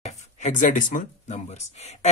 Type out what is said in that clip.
F, hexadecimal numbers.